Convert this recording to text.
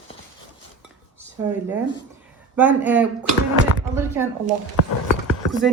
Şöyle. Ben kuzenimi alırken Allah.